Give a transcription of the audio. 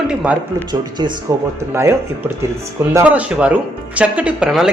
ఎటువంటి మార్పులు చోటు చేసుకోబోతున్నాయో ఇప్పుడు తెలుసుకుందాం. రాశి వారు చక్కటి ప్రణాళిక.